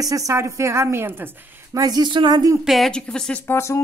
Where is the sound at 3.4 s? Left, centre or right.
Left.